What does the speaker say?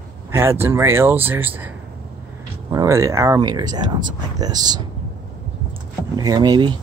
Pads and rails. There's, I wonder where the hour meter's at on something like this. Under here maybe?